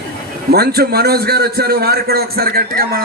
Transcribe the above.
మంచు మనోజ్ గారు వచ్చారు. వారికి కూడా ఒకసారి గట్టిగా మనం.